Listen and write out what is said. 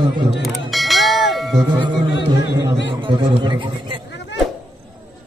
ᱫᱚᱫᱚ।